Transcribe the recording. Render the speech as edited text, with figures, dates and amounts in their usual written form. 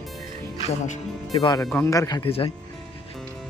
চলো এবার গঙ্গার ঘাটে যাই।